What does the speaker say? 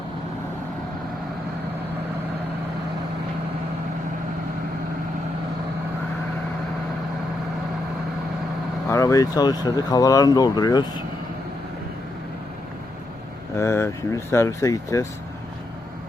Arabayı çalıştırdık. Havalarını dolduruyoruz. Şimdi servise gideceğiz.